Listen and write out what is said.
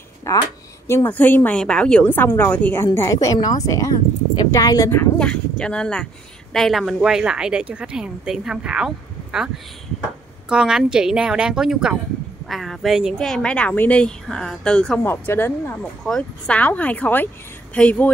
Đó. Nhưng mà khi mà bảo dưỡng xong rồi thì hình thể của em nó sẽ đẹp trai lên hẳn nha. Cho nên là đây là mình quay lại để cho khách hàng tiện tham khảo. Đó. Còn anh chị nào đang có nhu cầu về những cái em máy đào mini từ 01 cho đến 1 khối 6, 2 khối thì vui.